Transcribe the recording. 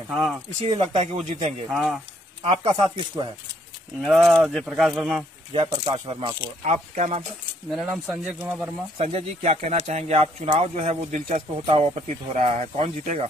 हाँ। इसीलिए लगता है कि वो जीतेंगे। हाँ। आपका साथ किसको है? मेरा जयप्रकाश वर्मा। जयप्रकाश वर्मा को। आप क्या नाम है? मेरा नाम संजय कुमार वर्मा। संजय जी, क्या कहना चाहेंगे आप? चुनाव जो है वो दिलचस्प होता हुआ प्रतीत हो रहा है, कौन जीतेगा?